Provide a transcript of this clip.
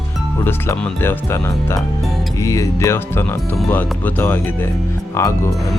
ಉಡುಸ್ಲಮ್ಮನ ದೇವಸ್ಥಾನ ಅಂತ. ಈ ದೇವಸ್ಥಾನ ತುಂಬ ಅದ್ಭುತವಾಗಿದೆ ಹಾಗೂ.